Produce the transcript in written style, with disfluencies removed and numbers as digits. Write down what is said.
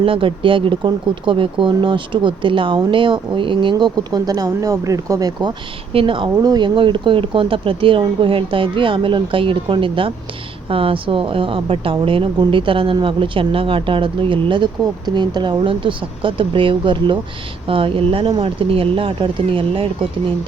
ಗಟ್ಟಿಯಾಗಿ ಹಿಡ್ಕೊಂಡು ಕೂತ್ಕೋಬೇಕು ಅನ್ನೋ ಅಷ್ಟು ಗೊತ್ತಿಲ್ಲ. ಅವನೇ ಹೆಂಗೆಂಗೋ ಕೂತ್ಕೊತಾನೆ, ಅವನ್ನೇ ಒಬ್ರು ಹಿಡ್ಕೋಬೇಕು. ಇನ್ನು ಅವಳು ಹೆಂಗೋ ಹಿಡ್ಕೊ ಹಿಡ್ಕೊ ಅಂತ ಪ್ರತಿ ರೌಂಡ್ಗೂ ಹೇಳ್ತಾ ಇದ್ವಿ. ಆಮೇಲೆ ಒಂದು ಕೈ ಹಿಡ್ಕೊಂಡಿದ್ದ. ಸೊ ಬಟ್ ಅವಳೇನೋ ಗುಂಡಿ ಥರ ನನ್ನ ಮಗಳು ಚೆನ್ನಾಗಿ ಆಟ ಆಡಿದ್ಲು. ಎಲ್ಲದಕ್ಕೂ ಹೋಗ್ತೀನಿ ಅಂತಾಳೆ. ಅವಳಂತೂ ಸಖತ್ ಬ್ರೇವ್ ಗರ್ಲು. ಎಲ್ಲನೂ ಮಾಡ್ತೀನಿ, ಎಲ್ಲ ಆಟ ಆಡ್ತೀನಿ, ಎಲ್ಲ ಹಿಡ್ಕೋತೀನಿ ಅಂತ.